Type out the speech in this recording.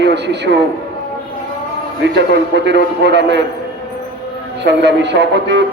শিশু নির্যাতন প্রতিরোধ ফোরামের সংগ্রামী সভাপতি।